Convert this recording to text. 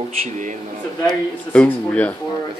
Uccidendo. It's a Oh, yeah. 644.